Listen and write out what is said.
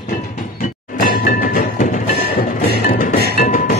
(no speech)